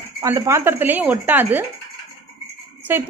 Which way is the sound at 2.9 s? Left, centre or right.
Centre.